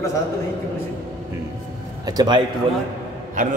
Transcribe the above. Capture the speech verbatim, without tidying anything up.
হুম। আচ্ছা ভাই একটু বলেন। হারুন।